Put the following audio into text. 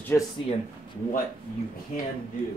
Just seeing what you can do.